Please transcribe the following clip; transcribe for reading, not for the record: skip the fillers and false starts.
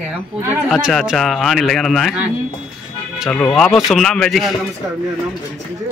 अच्छा अच्छा, आने लगा ना है। चलो, आप शुभ नाम है जी? नमस्कार, मेरा नाम धन सिंह जी।